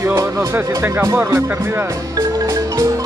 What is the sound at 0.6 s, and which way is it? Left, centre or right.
Speech, right.